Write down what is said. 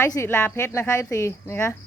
ศิลาเพชรนะคะ FC นะคะ